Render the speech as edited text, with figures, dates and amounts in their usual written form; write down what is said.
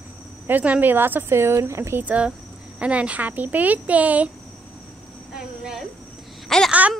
There's going to be lots of food and pizza. And then happy birthday. And I'm